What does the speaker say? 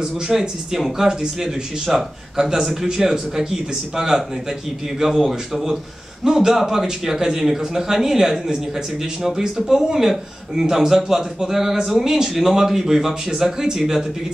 Разрушает систему каждый следующий шаг, когда заключаются какие-то сепаратные такие переговоры, что вот, ну да, парочки академиков нахамили, один из них от сердечного приступа умер, там зарплаты в полтора раза уменьшили, но могли бы и вообще закрыть, ребята.